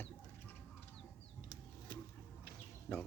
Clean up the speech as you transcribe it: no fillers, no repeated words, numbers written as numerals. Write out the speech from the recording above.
ดอก